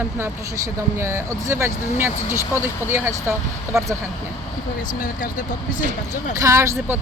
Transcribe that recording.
Proszę się do mnie odzywać. Gdybym miała gdzieś podejść, podjechać, to bardzo chętnie. I powiedzmy, każdy podpis jest bardzo ważny. Każdy podpis.